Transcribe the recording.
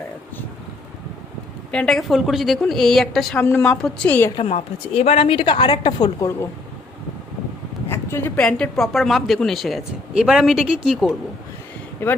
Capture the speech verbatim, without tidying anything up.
প্যান্টটাকে fold করেছি, দেখুন এই একটা সামনে মাপ হচ্ছে, এই একটা মাপ হচ্ছে। এবার আমি এটাকে আর একটা ফোল্ড করব। অ্যাকচুয়ালি যে প্যান্টের প্রপার মাপ দেখুন এসে গেছে। এবার আমি এটাকে কী করব? এবার।